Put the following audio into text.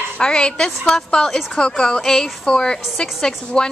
Alright, this fluff ball is Coco A46612.